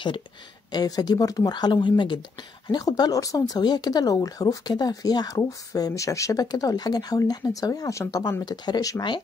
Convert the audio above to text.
تتحرق. فدي برضو مرحلة مهمة جدا. هناخد بقى القرصة ونسويها كده، لو الحروف كده فيها حروف مشرشبة كده ولا حاجة نحاول ان إحنا نسويها عشان طبعا ما تتحرقش معايا.